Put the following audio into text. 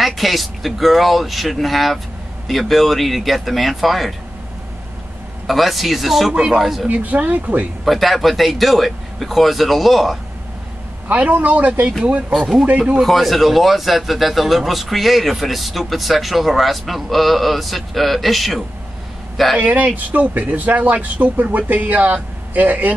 That case, the girl shouldn't have the ability to get the man fired. Unless he's a supervisor. Exactly. But they do it because of the law. I don't know that they do it or who they do it with. Because of the laws that the liberals created for this stupid sexual harassment issue. Hey, it ain't stupid. Is that like stupid with the in